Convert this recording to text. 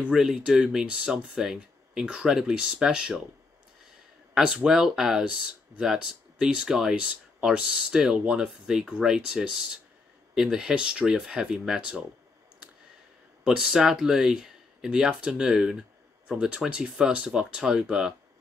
Really do mean something incredibly special, as well as that these guys are still one of the greatest in the history of heavy metal. But sadly, in the afternoon from the 21st of October,